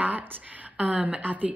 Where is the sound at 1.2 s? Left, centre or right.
Right.